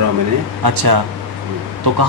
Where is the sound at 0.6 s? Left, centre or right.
Right.